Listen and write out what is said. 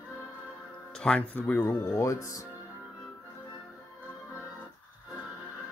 Time for the rewards.